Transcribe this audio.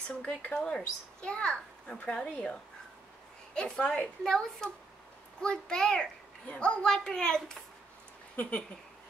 Some good colors. Yeah. I'm proud of you. High five. That was a good bear. Yeah. Oh, wipe your hands.